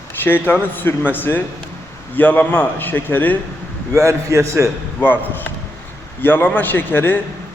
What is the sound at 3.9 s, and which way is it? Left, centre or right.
Speech, right.